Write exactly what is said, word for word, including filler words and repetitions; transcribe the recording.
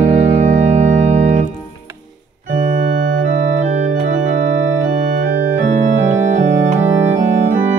(no speech)